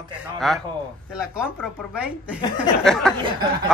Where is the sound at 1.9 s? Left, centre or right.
Centre.